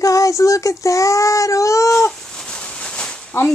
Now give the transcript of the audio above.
Guys, look at that. Oh, I'm